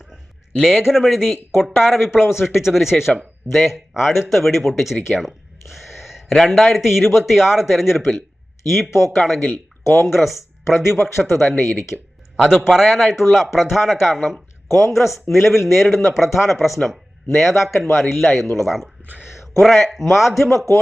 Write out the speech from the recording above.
ലേഖനമെഴുതി കൊട്ടാര വിപ്ലവം സൃഷ്ടിച്ചതിന് ശേഷം ദേ അടുത്ത വെടി പൊട്ടിച്ചിരിക്കുകയാണ്. 2026 തെരഞ്ഞെടുപ്പിൽ ഈ പോക്കാണെങ്കിൽ കോൺഗ്രസ് പ്രതിപക്ഷത്ത് തന്നെ ഇരിക്കും. അത് പറയാനായിട്ടുള്ള പ്രധാന കാരണം കോൺഗ്രസ് നിലവിൽ നേരിടുന്ന പ്രധാന പ്രശ്നം നേതാക്കന്മാരില്ല എന്നുള്ളതാണ്. കുറെ മാധ്യമ.